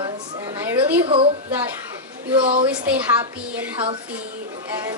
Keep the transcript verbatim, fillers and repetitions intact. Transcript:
And I really hope that you will always stay happy and healthy and.